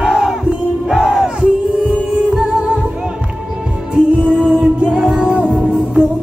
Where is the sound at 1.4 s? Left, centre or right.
Right.